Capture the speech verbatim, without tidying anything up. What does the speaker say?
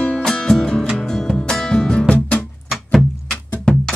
(no speech)